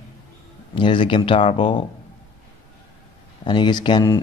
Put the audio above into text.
Here is a game turbo, and you guys can